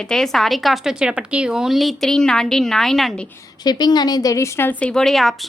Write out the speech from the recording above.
అయితే sorry cost వచ్చేటప్పటికి only 399 అండి. షిప్పింగ్ అనేది additional, COD option.